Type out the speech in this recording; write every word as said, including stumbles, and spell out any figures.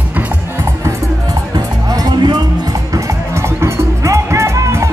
Acordeón.